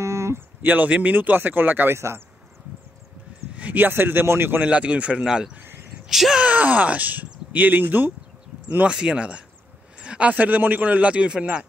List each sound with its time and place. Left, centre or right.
0.0 s a sound: right
0.6 s speech: right
2.0 s speech: right
3.5 s a sound: right
3.8 s speech: right
4.6 s a man's voice: right
5.6 s a sound: right
6.0 s speech: centre
6.4 s speech: right
8.9 s a man's voice: right